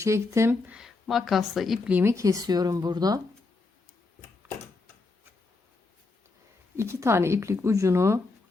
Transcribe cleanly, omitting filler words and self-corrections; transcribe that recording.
Çektim. Makasla ipliğimi kesiyorum burada. İki tane iplik ucunu